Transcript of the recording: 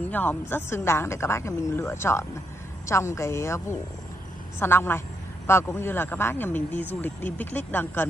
Nhòm rất xứng đáng để các bác nhà mình lựa chọn trong cái vụ săn ong này. Và cũng như là các bác nhà mình đi du lịch, đi picnic đang cần.